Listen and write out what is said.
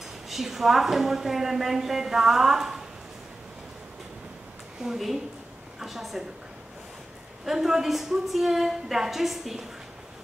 Și foarte multe elemente, dar cum vin, așa se duc. Într-o discuție de acest tip,